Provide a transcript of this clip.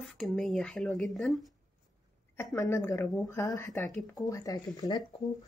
كمية حلوة جدا، أتمنى تجربوها، هتعجبكم هتعجب ولادكم.